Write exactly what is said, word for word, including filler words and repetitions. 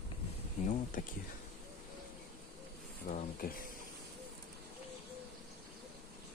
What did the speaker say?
Ну, такі рамки.